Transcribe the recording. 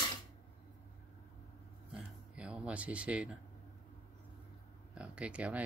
Kéo MCC này. Đó, cây kéo này.